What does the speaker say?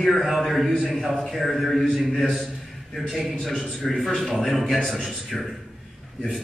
Hear how they're using health care, they're using this, they're taking Social Security. First of all, they don't get Social Security. If